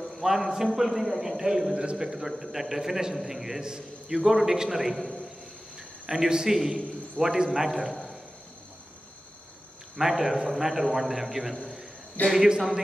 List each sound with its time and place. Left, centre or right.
0.0 s a man's voice: centre
9.9 s a man's voice: centre
12.2 s speech: left